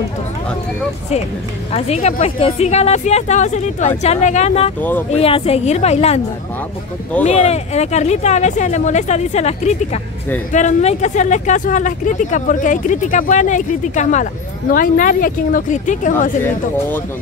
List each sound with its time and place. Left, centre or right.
1.7 s speech: left
7.2 s speech: left
16.4 s speech: centre